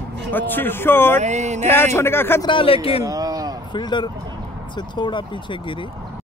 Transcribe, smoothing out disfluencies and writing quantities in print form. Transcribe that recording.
अच्छी shot, catch होने का खतरा, लेकिन फील्डर से थोड़ा पीछे गिरी।